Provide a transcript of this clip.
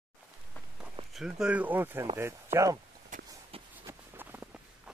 鈴の湯温泉でジャンプ。